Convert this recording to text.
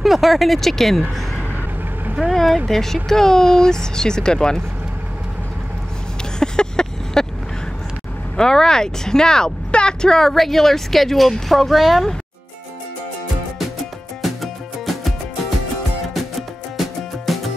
More and a chicken. All right, there she goes. She's a good one. All right, now back to our regular scheduled program.